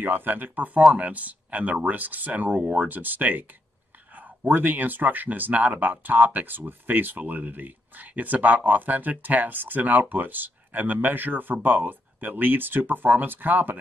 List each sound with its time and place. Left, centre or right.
0.0 s speech: right